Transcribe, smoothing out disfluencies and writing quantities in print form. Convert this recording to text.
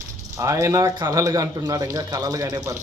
ఆయన కలలుగా అంటున్నాడు, ఇంకా కలలుగానే పరిస్థితి.